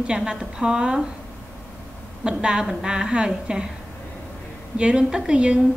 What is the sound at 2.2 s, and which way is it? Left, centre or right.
A woman's voice, centre.